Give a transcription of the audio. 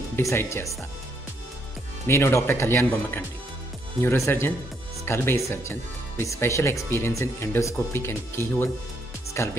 Decide చేస్తాను. నేను doctor Kalyan Bommakanti, neurosurgeon, skull base surgeon with special experience in endoscopic and keyhole skull.